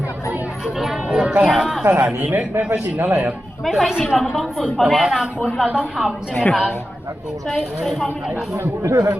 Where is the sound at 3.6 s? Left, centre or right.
Centre.